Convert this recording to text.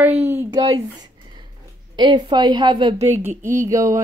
Sorry guys if I have a big ego.